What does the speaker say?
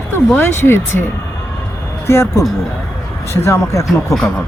তো বয়স হয়েছে। কি আর করবো, সে যে আমাকে এখনো খোকা ভাবে।